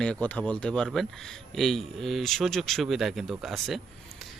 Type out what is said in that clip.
নিয়ে কথা বলতে পারবেন। এই সুযোগ সুবিধা কিন্তু আছে।